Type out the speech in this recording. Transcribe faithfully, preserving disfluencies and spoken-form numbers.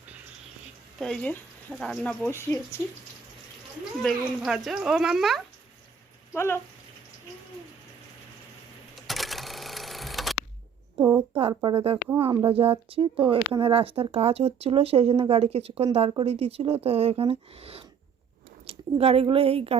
তাই যে রান্না বসিয়েছি, বেগুন ভাজা। ও মাম্মা বলো। তো তারপরে দেখো আমরা যাচ্ছি, তো এখানে রাস্তার কাজ হচ্ছিলো, সেই জন্য গাড়ি কিছুক্ষণ দাঁড় করিয়ে দিয়েছিলো। তো এখানে গাড়িগুলো এই গাড়ি।